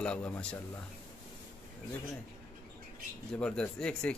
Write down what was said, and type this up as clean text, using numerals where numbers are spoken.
हुआ माशाअल्लाह, देख रहे हैं ज़बरदस्त, एक से एक।